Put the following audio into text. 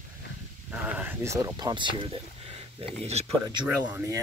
These little pumps here that you just put a drill on the